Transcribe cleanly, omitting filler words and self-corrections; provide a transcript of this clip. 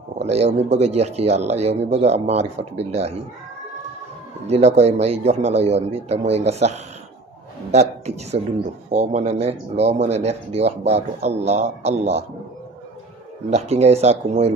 Wala yow mi bëgg a jeex ci Yàlla, yow mi bëgg a am maarifatu billaahi, li la koy may jox na la yoon bi, te mooy nga sax dàkk ci sa dund, foo mën a ne, loo mën a def, di wax baatu Allah Allah, ndax ki ngay sàkk mooy.